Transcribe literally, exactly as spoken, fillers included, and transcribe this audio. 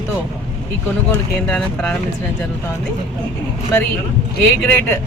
తో ఈ కొనుగోలు కేంద్రాలను ప్రారంభించడం జరుగుతోంది. మరి ఏ గ్రేడ్.